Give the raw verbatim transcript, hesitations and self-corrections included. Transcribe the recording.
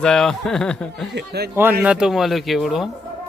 કોણ નતું મળ્યું કેવડું.